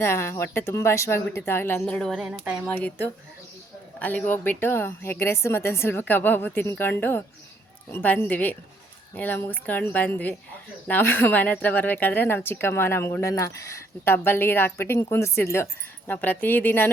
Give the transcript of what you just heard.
ಹೊಟ್ಟೆ ತುಂಬ ಹಶ್ವಾಗಿಬಿಟ್ಟಿತ್ತು. ಆಗಲೇ 12:30 ಏನೋ ಟೈಮ್ ಆಗಿತ್ತು. ಅಲ್ಲಿಗೆ ಹೋಗ್ಬಿಟ್ಟು ಎಗ್ ರೈಸು ಮತ್ತು ಒಂದು ಸ್ವಲ್ಪ ಕಬಾಬು ತಿನ್ಕೊಂಡು ಬಂದ್ವಿ. ಎಲ್ಲ ಮುಗಿಸ್ಕೊಂಡು ಬಂದ್ವಿ. ನಾವು ಮನೆ ಹತ್ರ ಬರಬೇಕಾದ್ರೆ ನಮ್ಮ ಚಿಕ್ಕಮ್ಮ ನಮ್ಮ ಗುಂಡನ್ನ ಟಬ್ಬಲ್ಲಿ ನೀರು ಹಾಕ್ಬಿಟ್ಟು ಹಿಂಗೆ ಕುಂದ್ರಿಸಿದ್ಲು. ನಾವು ಪ್ರತಿದಿನವೂ.